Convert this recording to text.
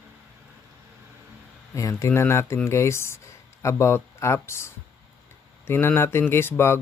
Ayan, tingnan natin guys about apps. Tingnan natin guys bago.